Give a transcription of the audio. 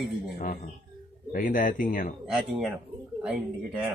ඉතින් යනවා. ආ හා. ඒකින්ද ඈතින් යනවා. ඈතින් යනවා. අයින් දිගට යනවා.